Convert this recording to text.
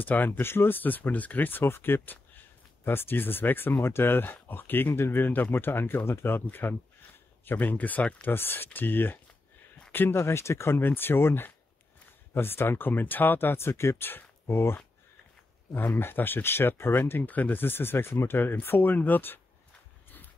Es da einen Beschluss des Bundesgerichtshofs gibt, dass dieses Wechselmodell auch gegen den Willen der Mutter angeordnet werden kann. Ich habe Ihnen gesagt, dass die Kinderrechtekonvention, dass es da einen Kommentar dazu gibt, wo da steht Shared Parenting drin, das ist das Wechselmodell, empfohlen wird.